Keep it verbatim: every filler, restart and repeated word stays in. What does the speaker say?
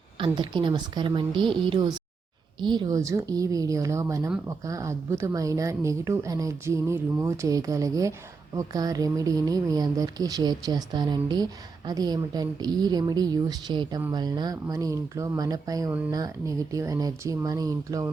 అందరికీ నమస్కారం అండి. ఈరోజు ఈరోజు ఈ వీడియోలో మనం ఒక అద్భుతమైన నెగిటివ్ ఎనర్జీని రిమూవ్ చేయగలిగే ఒక రెమెడీని మీ అందరికీ షేర్ చేస్తానండి. అది ఏమిటంటే, ఈ రెమెడీ యూస్ చేయటం వలన మన ఇంట్లో మనపై ఉన్న నెగిటివ్ ఎనర్జీ, మన ఇంట్లో.